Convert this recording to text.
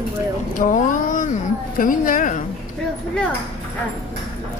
거예요. 어, 재밌네. 그리고 술래가.